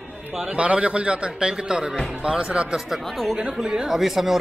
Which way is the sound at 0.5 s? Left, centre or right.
Right.